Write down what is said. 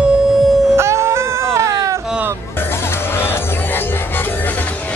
Oh!